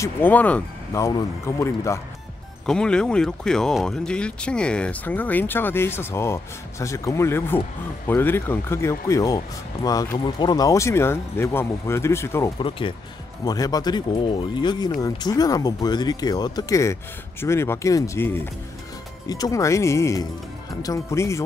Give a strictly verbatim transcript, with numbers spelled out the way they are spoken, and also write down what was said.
십오만 원 나오는 건물입니다. 건물 내용은 이렇고요. 현재 일 층에 상가가 임차가 되어 있어서 사실 건물 내부 보여드릴 건 크게 없고요. 아마 건물 보러 나오시면 내부 한번 보여드릴 수 있도록 그렇게 한번 해봐 드리고, 여기는 주변 한번 보여드릴게요. 어떻게 주변이 바뀌는지. 이쪽 라인이 한창 분위기 좋